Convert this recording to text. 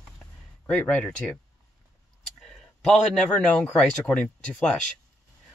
Great writer, too. Paul had never known Christ according to flesh.